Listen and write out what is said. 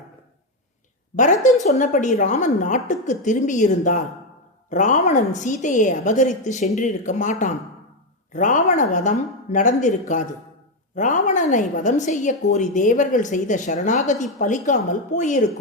பரதன் சொன்னபடி ராமன் நாட்டுக்கு திரும்பியிருந்தால் ராவணன் சீதையை அபகரித்து சென்றிருக்க மாட்டான். ராவண வதம் நடந்திருக்காது. ராவணனை வதம் செய்ய கோரி தேவர்கள் செய்த சரணாகதி பலிக்காமல் போயிருக்கும்.